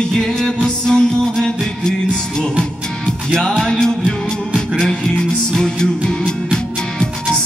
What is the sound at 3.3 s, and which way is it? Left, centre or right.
Music, centre.